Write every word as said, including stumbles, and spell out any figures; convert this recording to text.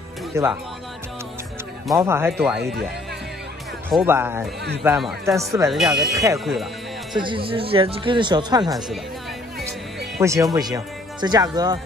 对吧？毛发还短一点，头版一般嘛，但四百的价格太贵了，这这这这就跟这小串串似的，不行不行，这价格。